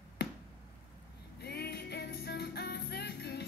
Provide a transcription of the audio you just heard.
Be in some other girl's.